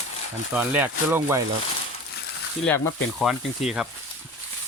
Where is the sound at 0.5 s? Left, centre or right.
Centre.